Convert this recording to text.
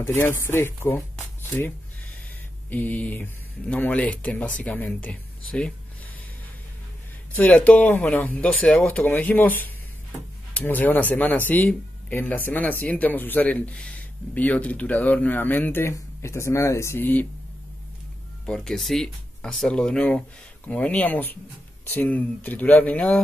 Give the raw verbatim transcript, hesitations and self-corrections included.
Material fresco, ¿sí? Y no molesten, básicamente, ¿sí? Eso era todo. Bueno, doce de agosto, como dijimos. Vamos a llevar una semana así. En la semana siguiente vamos a usar el biotriturador nuevamente. Esta semana decidí, porque sí, hacerlo de nuevo como veníamos, sin triturar ni nada.